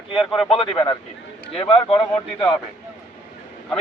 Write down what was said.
Clear করে বলে দিবেন আর কি, যে এবার গণভোট দিতে হবে। আমি।